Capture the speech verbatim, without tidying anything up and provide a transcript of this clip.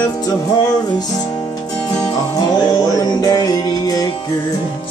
Left to harvest, a home and eighty acres.